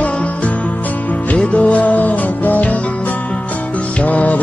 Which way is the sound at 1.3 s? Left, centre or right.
Left.